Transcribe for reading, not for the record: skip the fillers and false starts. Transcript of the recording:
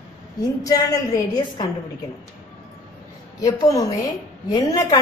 Internal radius கண்டுபிடிக்கணும். எப்பவுமே என்ன.